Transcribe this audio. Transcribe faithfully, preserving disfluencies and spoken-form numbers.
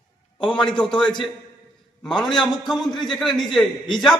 অপমানিত হতে হয়েছে। মাননীয় মুখ্যমন্ত্রী যেখানে নিজে হিজাব।